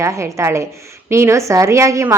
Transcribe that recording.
ಹೇಳ್ತಾಳೆ. ನೀನು ಸರಿಯಾಗಿ.